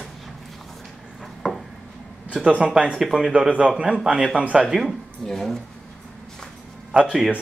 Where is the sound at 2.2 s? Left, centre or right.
Centre.